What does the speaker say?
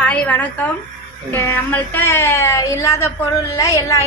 Hi, வணக்கம். நம்மள்ட்ட இல்லாத பொருள்ல எல்லா.